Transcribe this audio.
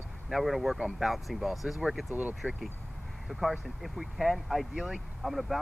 Now we're going to work on bouncing balls. This is where it gets a little tricky. So Carson, if we can, ideally, I'm going to bounce.